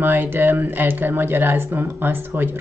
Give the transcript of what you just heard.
Majd el kell magyaráznom azt, hogy